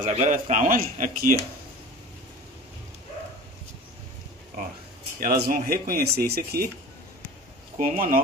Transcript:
Agora vai ficar onde? Aqui, ó. Ó, elas vão reconhecer isso aqui como a nova.